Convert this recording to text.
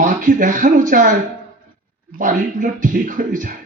মাকে দেখানো যায়, বাড়িগুলো ঠিক হয়ে যায়।